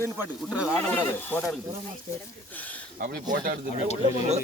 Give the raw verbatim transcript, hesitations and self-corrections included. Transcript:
பாட்டு விட்டுறாத, ஆட விடாத, போட்டோ எடுக்குது. அப்படி போட்டோ எடுத்து.